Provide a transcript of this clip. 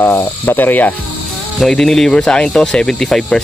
Baterya. Nung i-deliver sa akin to, 75%